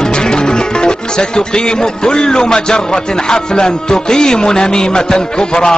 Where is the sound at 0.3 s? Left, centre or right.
Left.